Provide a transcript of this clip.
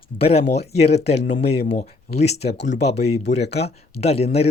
Беремо і ретельно миємо листя кульбаби і буряка, далі нарізаємо.